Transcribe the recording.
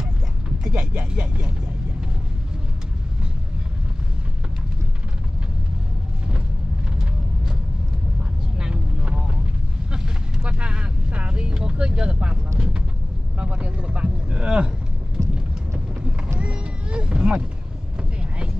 យ៉ាយ៉ាយ៉ាយ៉ាយ៉ាយ៉ា បាត់ឆ្នាំងល្អគាត់ថាសារីមកឃើញយកទៅបាត់ដល់គាត់យកទៅបាត់ អឺមិន គេឯង។